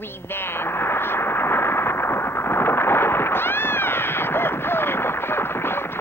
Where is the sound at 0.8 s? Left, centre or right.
Left.